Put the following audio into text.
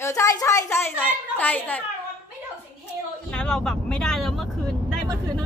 เออใช่ใช่ใช่ใช่ใช่ใช่ ไม่ได้ออกเสียงเฮโรอีนนะเราแบบไม่ได้แล้วเมื่อคืนได้เมื่อคืน